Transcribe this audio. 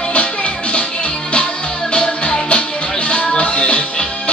Nice. Okay.